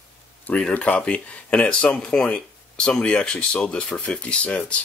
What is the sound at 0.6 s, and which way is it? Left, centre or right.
Speech, centre.